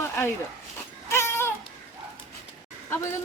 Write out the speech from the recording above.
ഇത്. അപ്പോൾ ഇത്.